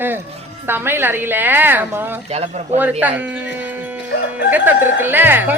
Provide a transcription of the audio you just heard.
சமையல் அறையில ஒரு தங்க தட்டு இருக்குல்ல.